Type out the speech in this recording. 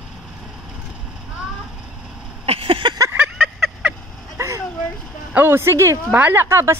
I don't know where's the... Oh, sige. Bahala ka. Basta.